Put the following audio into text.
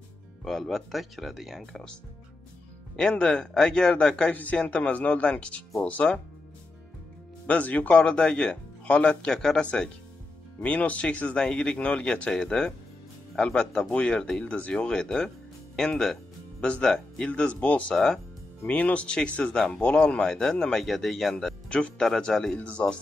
Bu albatta kiradigan qavsda. Endi agarda koeffitsiyentimiz 0 dan kichik bo'lsa, biz yuqoridagi holatga qarasak, minus cheksizdan y 0 gacha edi. Albatta bu yerda ildiz yo'q edi. Endi bizda ildiz bo'lsa, minus cheksizdan bo'la olmaydi. Nimaga deganda juft darajali ildiz.